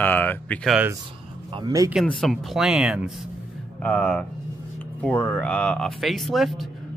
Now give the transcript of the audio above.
Because I'm making some plans for a facelift.